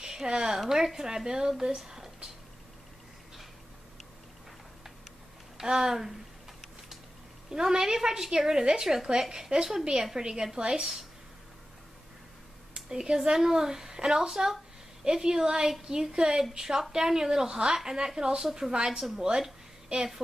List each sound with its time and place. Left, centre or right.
0.0 s a woman's voice: centre
5.6 s a woman's voice: centre
7.4 s a woman's voice: centre
12.7 s a woman's voice: centre